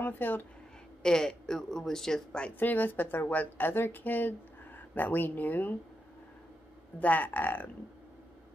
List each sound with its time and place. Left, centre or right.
0.0 s speech: left
1.0 s speech: centre
2.6 s speech: left
7.0 s speech: left